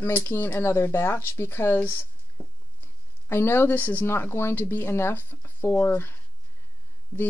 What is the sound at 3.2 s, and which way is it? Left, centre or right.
Speech, left.